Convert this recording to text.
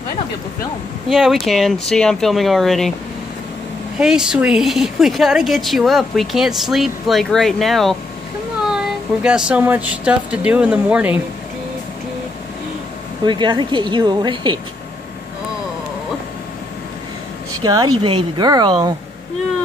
Might not be able to film. Yeah, we can. See, I'm filming already. Hey, sweetie, we gotta get you up. We can't sleep, like, right now. Come on. We've got so much stuff to do in the morning. We gotta get you awake. Oh. Scotty, baby girl.